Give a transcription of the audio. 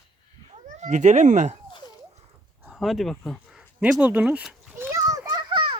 Gidelim mi? Hadi bakalım. Ne buldunuz? Yol daha.